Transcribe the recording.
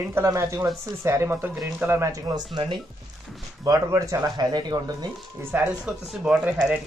Green colour matching లో వచ్చేసి శారీ మొత్తం green colour matching లో వస్తుందండి. బార్డర్ కూడా చాలా హైలైట్ గా ఉంటుంది. ఈ శారీస్కి వచ్చేసి బార్డర్ హైలైట్.